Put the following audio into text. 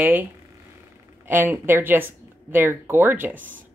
And they're gorgeous.